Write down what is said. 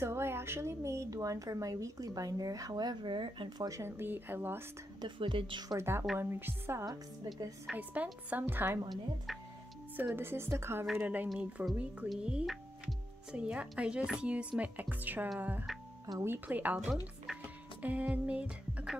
So I actually made one for my weekly binder. However, unfortunately, I lost the footage for that one, which sucks because I spent some time on it. So this is the cover that I made for weekly. So yeah, I just used my extra WePlay albums and made a cover.